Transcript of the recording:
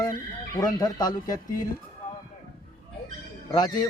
पुरंदर तालुक्यातील राजे.